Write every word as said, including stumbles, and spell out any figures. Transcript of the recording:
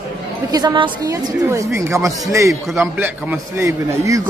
Because I'm asking you to do it. You think I'm a slave because I'm black, I'm a slave in there. You.